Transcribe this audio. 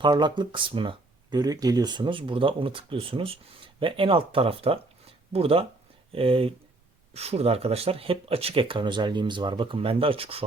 Parlaklık kısmına geliyorsunuz. Burada onu tıklıyorsunuz ve en alt tarafta burada şurada arkadaşlar hep açık ekran özelliğimiz var. Bakın bende açık şu.